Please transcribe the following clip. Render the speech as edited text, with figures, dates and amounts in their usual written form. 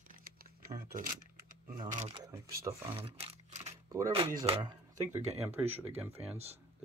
I have to, no, I don't got any stuff on them. But whatever these are, I think they're, yeah, I'm pretty sure they're Gemfans.